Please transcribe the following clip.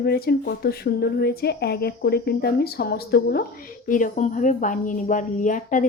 পেরেছেন কত সুন্দর হয়েছে। এক এক করে কিন্তু আমি সমস্তগুলো এইরকমভাবে বানিয়ে নিব। আর লেয়ারটা।